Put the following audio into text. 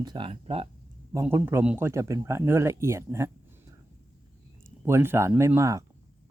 สารพระบางขุนพรหมก็จะเป็นพระเนื้อละเอียดนะฮะ มวลสารไม่มาก